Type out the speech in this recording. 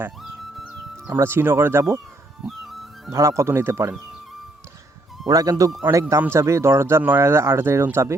আমরা শ্রীনগরে যাব, ভাড়া কত নিতে পারেন? ওরা কিন্তু অনেক দাম চাবে, 10,000, 9,000, 8,000 এরকম চাবে।